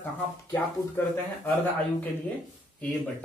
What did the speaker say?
कहाँ क्या पुट करते हैं अर्ध आयु के लिए, ए बटा।